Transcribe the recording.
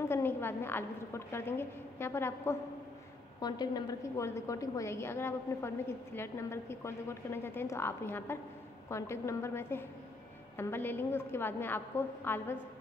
करने के बाद में ऑलवेज रिकॉर्ड कर देंगे। यहाँ पर आपको कॉन्टैक्ट नंबर की कॉल रिकॉर्डिंग हो जाएगी। अगर आप अपने फ़ोन में किसी सिलेक्ट नंबर की कॉल रिकॉर्ड करना चाहते हैं तो आप यहाँ पर कॉन्टैक्ट नंबर में से नंबर ले लेंगे। उसके बाद में आपको ऑलवेज।